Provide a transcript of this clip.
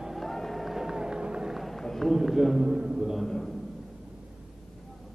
A shorter German than I know.